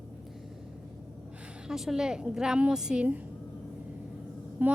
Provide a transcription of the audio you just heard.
আসলে গ্রাম্য সিন।